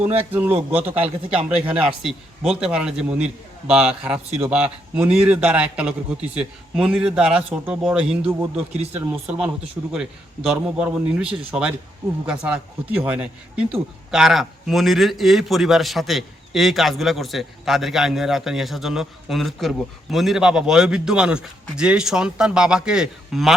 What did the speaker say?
কোনো একজন লোক গতকালকে থেকে আমরা এখানে আসছি বলতে পারে না যে মনির বা খারাপ ছিল বা মনিরের দ্বারা একটা লোকের ক্ষতি হয়েছে। মনিরের দ্বারা ছোট বড় হিন্দু বৌদ্ধ খ্রিস্টান মুসলমান হতে শুরু করে ধর্ম বর্ম নির্বিশেষে সবাই উপকার ছাড়া ক্ষতি হয় নাই। কিন্তু কারা মনিরের এই পরিবারের সাথে এই কাজগুলো করছে তাদেরকে আইনের আওতায় নিয়ে আসার জন্য অনুরোধ করব। মনির বাবা বয়োবৃদ্ধ মানুষ, যে সন্তান বাবাকে।